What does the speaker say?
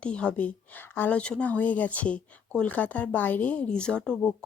হবে। আলোচনা হয়ে গেছে, কলকাতার বাইরে রিসর্টও বুক।